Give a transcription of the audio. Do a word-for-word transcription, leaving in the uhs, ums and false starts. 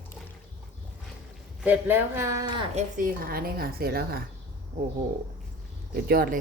เสร็จแล้วค่ะ FC ค่ะนี่ค่ะ เสร็จแล้วค่ะ โอ้โห สุดยอดเลย